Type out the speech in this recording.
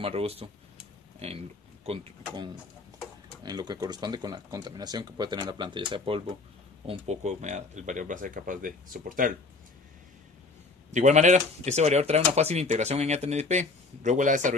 Más robusto en lo que corresponde con la contaminación que puede tener la planta, ya sea polvo o un poco de humedad, el variador va a ser capaz de soportarlo. De igual manera, este variador trae una fácil integración en Ethernet IP. Rockwell ha desarrollado